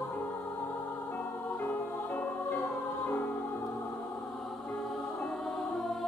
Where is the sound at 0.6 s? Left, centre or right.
Left.